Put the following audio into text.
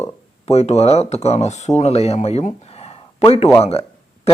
போயிட்டு வரதுக்கான சூழ்நிலை அமையும். போயிட்டு வாங்க.